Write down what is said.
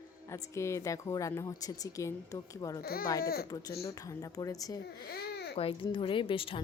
আজকে দেখো রান্না হচ্ছে চিকেন। তো কি বলো তো, বাইরে তো প্রচণ্ড ঠান্ডা পড়েছে, কয়েকদিন ধরেই বেশ ঠান্ডা।